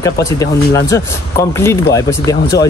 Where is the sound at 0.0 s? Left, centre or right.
Centre.